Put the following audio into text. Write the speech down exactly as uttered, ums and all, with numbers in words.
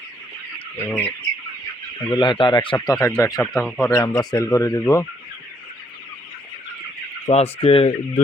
তো এগুলো হয়তো আর এক সপ্তাহ থাকবে, এক সপ্তাহ পরে আমরা সেল করে দিব। তো আজকে।